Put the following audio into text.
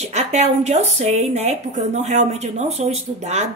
Até onde eu sei, né? Porque eu realmente eu não sou estudada.